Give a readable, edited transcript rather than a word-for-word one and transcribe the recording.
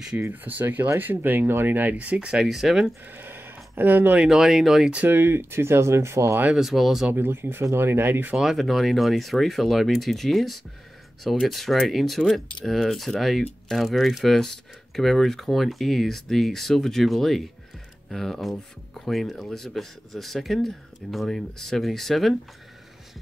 Issued for circulation, being 1986, 87, and then 1990, 92, 2005, as well as I'll be looking for 1985 and 1993 for low mintage years. So we'll get straight into it. Today, our very first commemorative coin is the Silver Jubilee of Queen Elizabeth II in 1977.